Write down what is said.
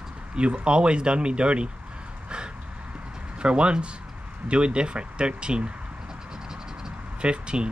You've always done me dirty. For once, do it different. 13. 15.